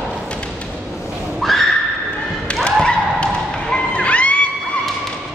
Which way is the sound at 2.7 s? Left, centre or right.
Centre.